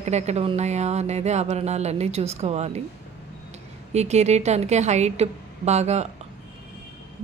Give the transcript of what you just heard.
ఎక్కడెక్కడ ఉన్నాయా అనేది ఆభరణాలన్నీ చూసుకోవాలి. ఈ కిరీటానికి హైట్ బాగా.